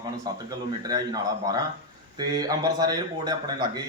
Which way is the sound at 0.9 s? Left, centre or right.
Centre.